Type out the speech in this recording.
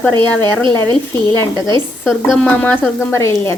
പറയുക, വേറെ ലെവൽ ഫീലാണ് കേട്ടോ ഗൈസ്. സ്വർഗം മാമാ സ്വർഗം പറയില്ലേ,